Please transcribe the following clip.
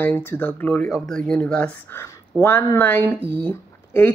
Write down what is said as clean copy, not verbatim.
To the glory of the universe. 19E.